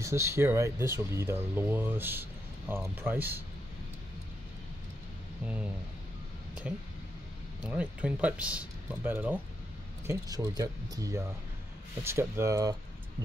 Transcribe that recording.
Here, right, this will be the lowest price. Okay, all right, twin pipes, not bad at all. Okay, so we get the let's get the